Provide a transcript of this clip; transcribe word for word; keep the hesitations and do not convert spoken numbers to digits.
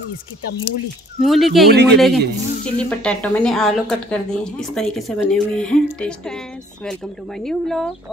इसकी तब मूली मूली के मूली के मूली के चिल्ली पटेटो मैंने आलू कट कर दिए हैं, इस तरीके से बने हुए हैं। Taste. Friends, welcome to my new vlog.